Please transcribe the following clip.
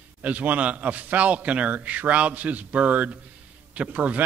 as when a falconer shrouds his bird to